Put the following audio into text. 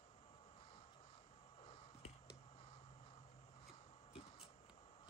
(no speech)